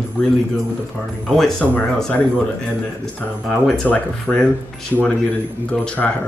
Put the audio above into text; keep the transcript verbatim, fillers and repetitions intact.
Really good with the party. I went somewhere else. I didn't go to Edna at this time. I went to like a friend. She wanted me to go try her.